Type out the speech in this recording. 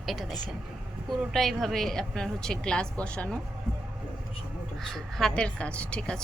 এটা দেখেন, পুরোটা এইভাবে আপনার হচ্ছে গ্লাস বসানো, হাতের কাজ, ঠিক আছে।